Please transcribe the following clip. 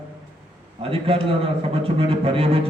అధికారుల సమక్షంలోనే పర్యవేక్షణ.